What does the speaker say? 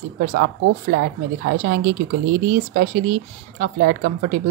Slippers आपको flat में दिखाए जाएंगे क्योंकि ladies specially flat comfortable.